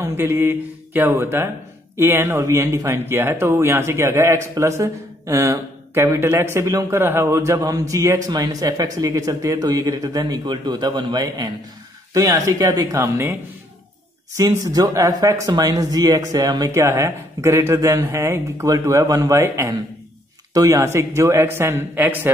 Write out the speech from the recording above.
उनके लिए क्या होता है, a n और V N define किया है। तो यहाँ से क्या गया, x plus capital x से बिलोंग कर रहा है, और जब हम g x minus f x लेके चलते हैं तो ये greater than equal to होता है 1 बाई एन। तो यहाँ से क्या देखा हमने, सिंस जो f x minus g x है हमें क्या है, ग्रेटर देन है इक्वल टू है 1 बाई एन। तो यहाँ से जो एक्स है।